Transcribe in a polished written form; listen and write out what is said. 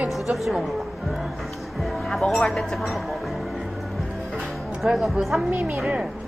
두 접시 먹는다. 다 먹어갈 때쯤 한번 먹어. 그래서 그 산미미를.